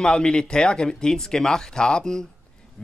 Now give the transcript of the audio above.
Mal Militärdienst gemacht haben,